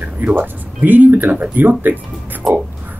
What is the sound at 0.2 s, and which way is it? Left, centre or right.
Speech, right.